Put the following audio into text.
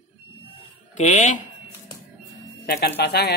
Oke, saya akan pasang ya.